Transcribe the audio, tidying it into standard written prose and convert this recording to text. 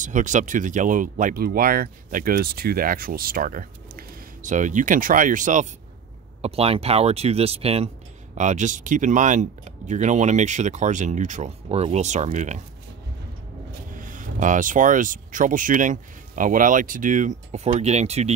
Hooks up to the yellow light blue wire that goes to the actual starter. So you can try yourself applying power to this pin. Just keep in mind, you're going to want to make sure the car's in neutral or it will start moving. As far as troubleshooting, what I like to do before getting too deep